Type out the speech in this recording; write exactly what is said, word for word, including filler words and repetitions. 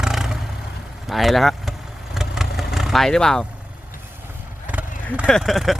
ไปแล้วครับ ไปหรือเปล่า